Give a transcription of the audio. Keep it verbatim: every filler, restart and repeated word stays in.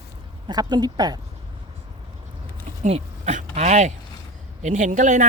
นะครับ ต้นที่แปด นี่อ่ะไป เห็นเห็นกันเลยนะ